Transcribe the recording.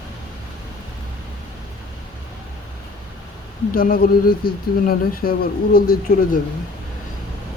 ডানাগুলি রেখে দিতে, নাহলে সে আবার উড়াল দিয়ে চলে যাবে।